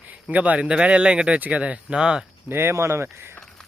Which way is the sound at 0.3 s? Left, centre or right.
Right.